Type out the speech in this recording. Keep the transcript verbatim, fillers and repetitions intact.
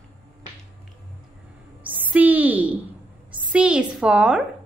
C. C is for